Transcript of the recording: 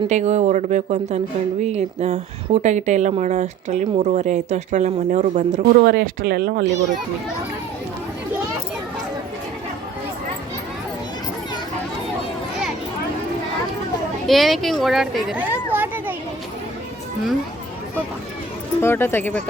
ಗಂಟೆಗೆ ಹೊರಡಬೇಕು ಅಂತ ಅಂದ್ಕೊಂಡ್ವಿ. ಊಟ ಗೀಟ ಎಲ್ಲ ಮಾಡೋ ಅಷ್ಟರಲ್ಲಿ 3:30 ಆಯಿತು. ಅಷ್ಟರಲ್ಲೇ ಮನೆಯವರು ಬಂದರು. 3:30 ಅಷ್ಟರಲ್ಲೆಲ್ಲ ಅಲ್ಲಿಗೆ ಹೊರಟ್ವಿ. ಏನಕ್ಕೆ ಹಿಂಗೆ ಓಡಾಡ್ತಿದ್ದೀರಾ? ಫೋಟೋ ತೆಗಿಬೇಕಾ?